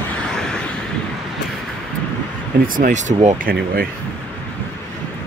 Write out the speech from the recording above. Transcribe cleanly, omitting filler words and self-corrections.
And it's nice to walk anyway.